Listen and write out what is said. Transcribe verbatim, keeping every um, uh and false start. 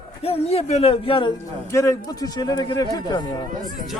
Ya niye böyle yani gerek bu tür şeylere gerek yok yani ya.